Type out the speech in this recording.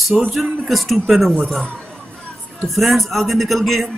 Soldier ने costume पहना हुआ था। तो फ्रेंड्स आगे निकल गए हम।